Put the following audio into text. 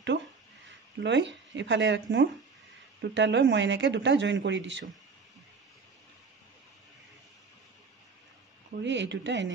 লৈ এইফালে এক মূৰ দুটা লৈ মই এনেকৈ দুটা জইন কৰি দিছোঁ, কৰি এই দুটা।